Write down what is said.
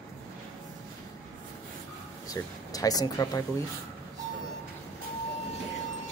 These are ThyssenKrupp, I believe.